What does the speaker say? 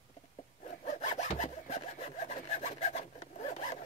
(no speech)